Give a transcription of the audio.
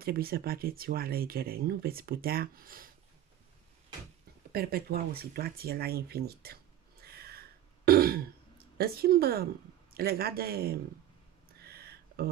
Trebui să faceți o alegere. Nu veți putea perpetua o situație la infinit. În schimb, legat de